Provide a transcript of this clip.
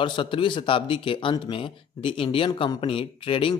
और 17वीं शताब्दी के अंत में the Indian company trading.